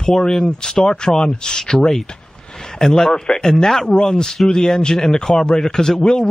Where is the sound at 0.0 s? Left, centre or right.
Centre.